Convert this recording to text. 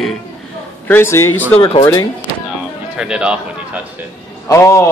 Tracy, you still recording? No, you turned it off when you touched it. Oh.